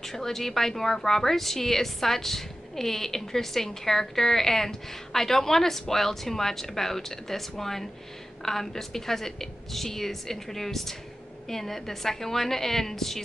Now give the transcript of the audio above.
Trilogy by Nora Roberts. She is such a interesting character, and I don't want to spoil too much about this one, just because she is introduced in the second one and she's